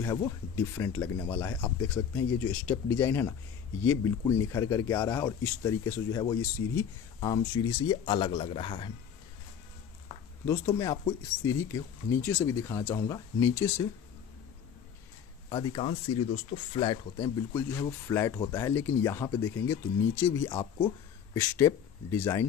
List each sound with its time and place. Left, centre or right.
0.0 s speech: centre
10.4 s speech: centre
15.5 s speech: centre